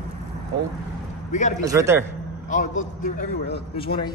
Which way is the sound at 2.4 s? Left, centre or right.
Left.